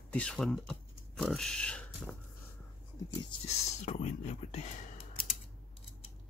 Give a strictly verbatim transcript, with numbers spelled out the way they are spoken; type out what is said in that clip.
This one up first. I think it's just ruined everything.